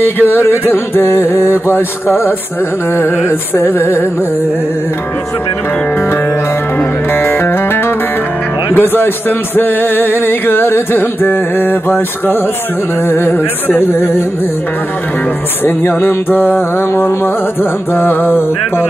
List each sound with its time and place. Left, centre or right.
0.0 s music: left
7.2 s music: left
15.6 s music: left